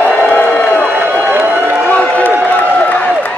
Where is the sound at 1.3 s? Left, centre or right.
Right.